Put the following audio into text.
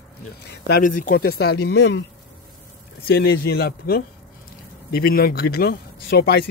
Sa vle di kontè sa li menm, se enèji l ap pran, li vin nan grid lan, sa w pa.